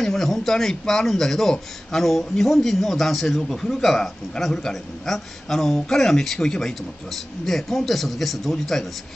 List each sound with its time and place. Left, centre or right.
0.0 s a man's voice: centre